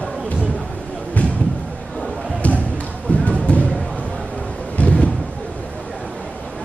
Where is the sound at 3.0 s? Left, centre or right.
Left.